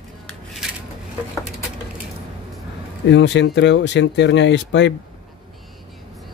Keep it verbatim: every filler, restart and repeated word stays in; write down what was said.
Yung center, center niya is five.